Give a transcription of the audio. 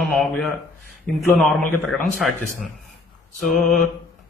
మామూలుగా ఇంట్లో నార్మల్గా తిరగడం స్టార్ట్ చేశాను. సో.